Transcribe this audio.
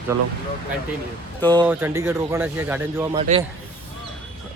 ચલો, કન્ટિન્યુ. તો ચંડીગઢ રોકાણા છીએ ગાર્ડન જોવા માટે.